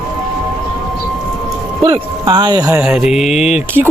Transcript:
ওরে আয় হায় হায় রে, কি।